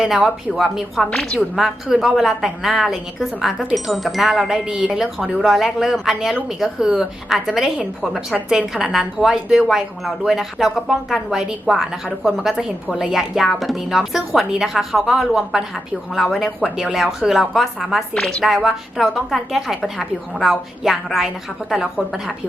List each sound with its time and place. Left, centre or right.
0.0 s speech: centre
1.1 s a woman's voice: centre
1.5 s a woman's voice: centre
4.7 s a woman's voice: right
4.9 s a woman's voice: centre
16.6 s a woman's voice: centre
18.4 s a woman's voice: centre